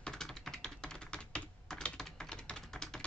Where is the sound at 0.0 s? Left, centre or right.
Centre.